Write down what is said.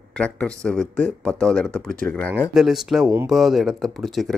டிராக்டர்ஸை விற்று 10வது இடத்த பிடிச்சிருக்கிறாங்க. இந்த லிஸ்ட்டில் 9வது இடத்த பிடிச்சிருக்கிற